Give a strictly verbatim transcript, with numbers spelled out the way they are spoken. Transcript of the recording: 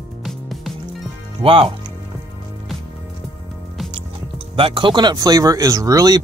Wow. That coconut flavor is really